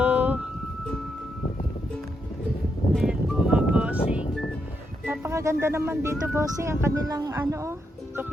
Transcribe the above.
Ayan po mga bossing. Napakaganda naman dito, bossing. Ang kanilang ano oh.